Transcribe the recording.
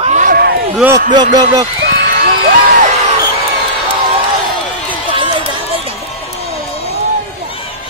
Được, được, được, được.